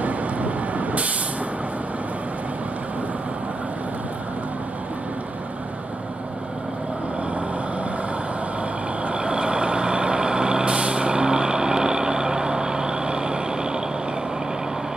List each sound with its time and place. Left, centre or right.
0.0 s vehicle: right
9.0 s vehicle: right